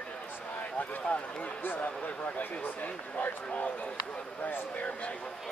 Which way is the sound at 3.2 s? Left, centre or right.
Left.